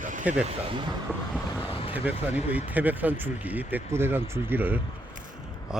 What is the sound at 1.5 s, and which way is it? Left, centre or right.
Vehicle, centre.